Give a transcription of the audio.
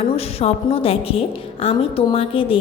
মানুষ স্বপ্ন দেখে, আমি তোমাকে।